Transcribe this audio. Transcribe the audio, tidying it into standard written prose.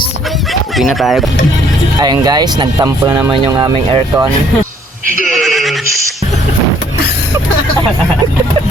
Uwi na tayo. Ayun guys, nagtampo na naman yung aming aircon.